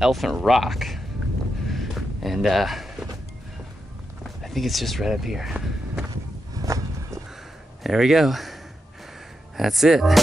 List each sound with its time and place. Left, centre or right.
0.0 s speech: centre
1.7 s a sound: centre
4.4 s speech: centre
6.5 s walk: right
7.8 s speech: centre
9.6 s speech: centre